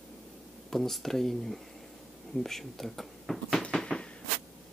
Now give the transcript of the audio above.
По настроению. В общем, так.